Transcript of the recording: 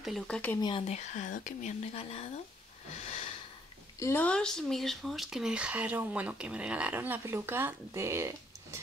Peluca que me han dejado, que me han regalado. Los mismos que me dejaron, bueno, que me regalaron la peluca de.